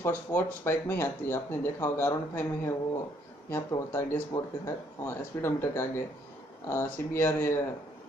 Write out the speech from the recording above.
For sports bike में ही आती है। आपने देखा होगा R15 में है वो, यहाँ पे होता है डैशबोर्ड के साथ स्पीडोमीटर के आगे। CBR है।